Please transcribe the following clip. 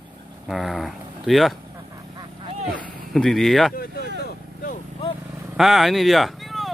Nah, itu ya. Ini dia. Nah, ini dia.